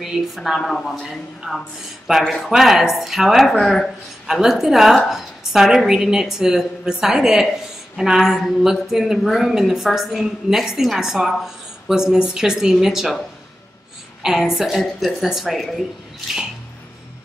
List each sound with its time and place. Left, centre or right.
0.0 s a woman's voice: centre
0.6 s speech: centre
1.0 s a woman's voice: centre
14.2 s a woman's voice: centre